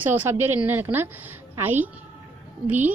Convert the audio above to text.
So subject என்ன இருக்குன்னா ஐ, we.